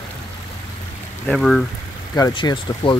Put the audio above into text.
Never got a chance to flow